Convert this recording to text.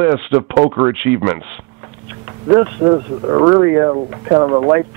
List of poker achievements. This is really a kind of a